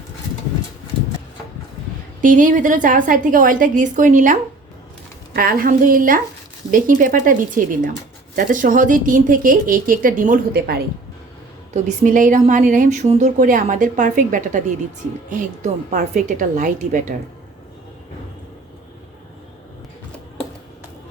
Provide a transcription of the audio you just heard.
টিনের ভেতরে চার সাইড থেকে অয়েলটা গ্রিস করে নিলাম। আর আলহামদুলিল্লাহ বেকিং পেপারটা বিছিয়ে দিলাম, যাতে সহজেই টিন থেকে এই কেকটা ডিমোল্ড হতে পারে। তো বিসমিল্লাহির রহমানির রহিম, সুন্দর করে আমাদের পারফেক্ট ব্যাটারটা দিয়ে দিচ্ছি, একদম পারফেক্ট একটা লাইটি ব্যাটার।